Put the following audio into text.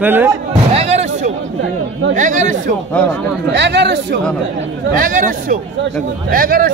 1100 1100 1100 1100 1100।